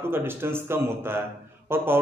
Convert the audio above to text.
का डिस्टेंस कम होता है और पावर।